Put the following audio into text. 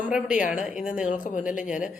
റെമഡിയാണ് ഇന്ന് നിങ്ങൾക്ക് മുന്നിൽ ഞാൻ.